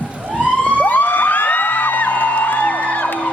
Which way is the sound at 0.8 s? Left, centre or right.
Left.